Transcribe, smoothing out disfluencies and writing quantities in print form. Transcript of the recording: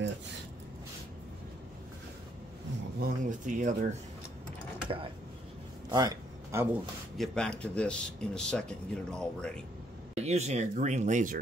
Along with the other guy. All right, I will get back to this in a second and get it all ready. Using a green laser.